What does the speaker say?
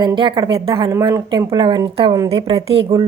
అక్కడ పెద్ద హనుమాన్ టెంపుల్ అవంతా ఉంది. ప్రతి గుళ్ళు.